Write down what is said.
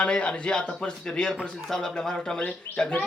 नाही. आणि जे आता परिस्थिती, रिअल परिस्थिती चालू आहे आपल्या महाराष्ट्रामध्ये, त्या घटने.